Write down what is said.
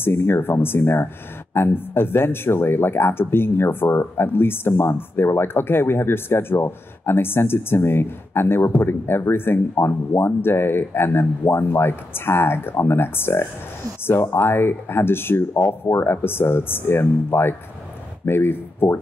Scene here, film a scene there. And eventually, like after being here for at least a month, they were like, okay, we have your schedule. And they sent it to me, and they were putting everything on one day and then one like tag on the next day. So I had to shoot all 4 episodes in like maybe 14